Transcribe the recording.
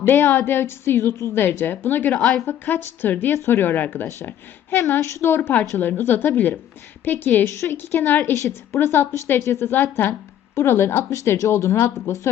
BAD açısı 130 derece. Buna göre alfa kaçtır diye soruyor arkadaşlar. Hemen şu doğru parçalarını uzatabilirim. Peki şu iki kenar eşit. Burası 60 derece ise zaten buraların 60 derece olduğunu rahatlıkla